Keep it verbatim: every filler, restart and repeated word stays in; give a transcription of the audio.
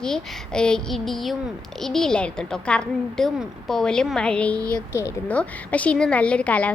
ഇടിയും ഇടിയില്ലായിരുന്നു കേട്ടോ, കറണ്ടും പോവലും മഴയൊക്കെ ആയിരുന്നു. പക്ഷേ ഇന്ന് നല്ലൊരു കാലാവസ്ഥ.